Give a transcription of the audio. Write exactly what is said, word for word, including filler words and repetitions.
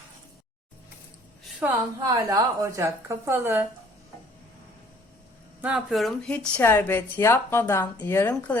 Şu an hala ocak kapalı. Ne yapıyorum? Hiç şerbet yapmadan yarım kilo.